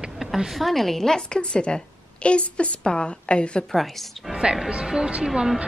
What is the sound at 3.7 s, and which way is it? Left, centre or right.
Speech, centre.